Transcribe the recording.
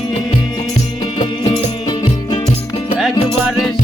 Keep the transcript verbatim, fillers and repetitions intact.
একবারে।